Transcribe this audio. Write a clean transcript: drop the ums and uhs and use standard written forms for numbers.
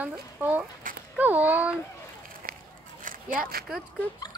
Four. Go on. Yep, good, good.